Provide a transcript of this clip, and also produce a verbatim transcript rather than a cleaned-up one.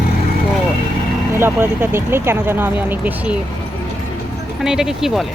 তো নীল অপরাজিতা দেখলেই কেন যেন আমি অনেক বেশি, মানে এটাকে কি বলে।